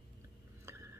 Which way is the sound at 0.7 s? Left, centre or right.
Centre.